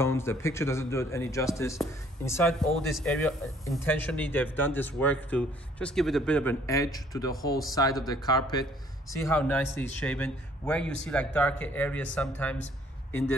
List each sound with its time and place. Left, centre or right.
0.0 s a man's voice: centre